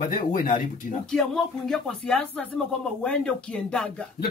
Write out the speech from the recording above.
By the way, huwa inaharibu Tina. Ukiamua kuingia kwa siasa, sema kwamba uende ukiendaga.